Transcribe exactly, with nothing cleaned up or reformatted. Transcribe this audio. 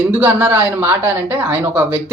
ఎందుకు అన్నారు ఆయన మాట అని అంటే, ఆయన ఒక వ్యక్తి.